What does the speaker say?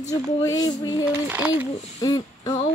Your boy Avery here, and Avery and.